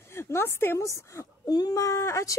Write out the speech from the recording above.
Nós temos uma atividade.